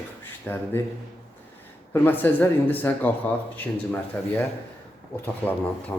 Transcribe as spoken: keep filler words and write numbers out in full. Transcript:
İşləridir. Hörmətli izləyicilər, indi isə qalxaq ikinci mərtəbəyə, otaqlarla tanış.